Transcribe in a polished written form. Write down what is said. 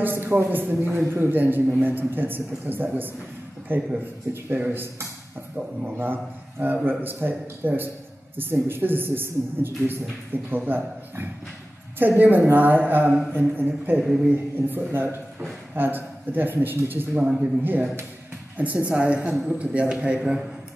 Used to call this the new improved energy momentum tensor because that was a paper of which various, I've forgotten them all now, wrote this paper, various distinguished physicists and introduced a thing called that. Ted Newman and I, in a paper, we, in a footnote, had a definition, which is the one I'm giving here. And since I hadn't looked at the other paper,